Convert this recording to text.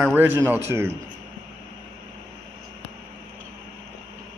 Original tube.